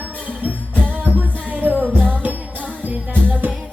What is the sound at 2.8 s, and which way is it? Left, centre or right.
Music, right.